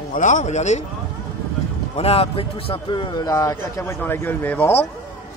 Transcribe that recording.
Voilà, regardez. On a pris tous un peu la cacahuète dans la gueule, mais bon.